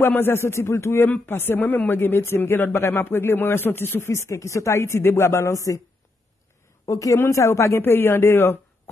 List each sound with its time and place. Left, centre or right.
0.0 s speech: left
6.9 s a woman's voice: left